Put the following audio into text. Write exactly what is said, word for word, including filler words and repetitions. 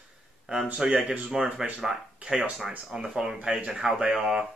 Um, so yeah, it gives us more information about Chaos Knights on the following page and how they are.